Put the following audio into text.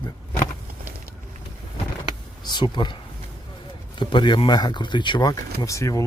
Супер. Тепер я мега крутий чувак на всій вулиці.